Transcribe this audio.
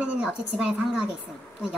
일 없이 집안에서 한가하게 있음. 또는.